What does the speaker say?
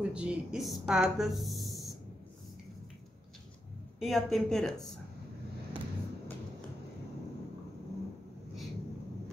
De espadas e a temperança.